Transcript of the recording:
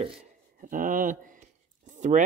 Thresh.